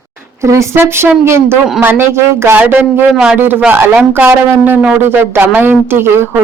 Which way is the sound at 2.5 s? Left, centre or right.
Right.